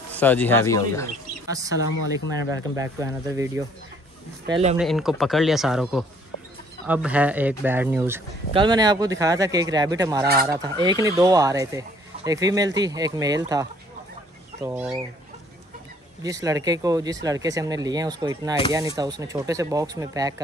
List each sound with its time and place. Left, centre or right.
0.2 s speech: centre
1.5 s speech: centre
2.8 s speech: centre
4.7 s speech: centre
16.2 s speech: centre